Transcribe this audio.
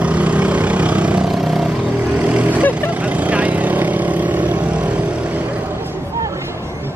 Das ist geil.